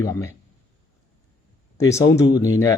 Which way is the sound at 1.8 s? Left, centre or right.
Centre.